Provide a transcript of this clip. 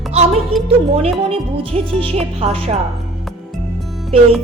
আমি কিন্তু মনে মনে বুঝেছি সে ভাষা। পেয়েছি।